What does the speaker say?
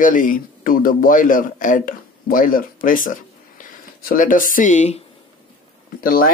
To the boiler at boiler pressure. So let us see the line.